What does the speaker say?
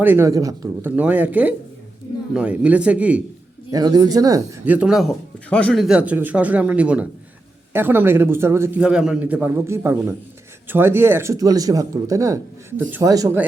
এই 9কে ভাগ করবো, তো 9 একে 9 মিলেছে কি? 11 দিয়ে মিলছে না? যে তোমরা সরাসরি নিতে যাচ্ছ, কিন্তু সরাসরি আমরা নিব না। এখন আমরা এখানে বুঝতে পারবো যে কীভাবে আমরা নিতে পারবো কি পারবো না। 6 দিয়ে 144কে ভাগ করবো, তাই না? তো 6 সংখ্যা।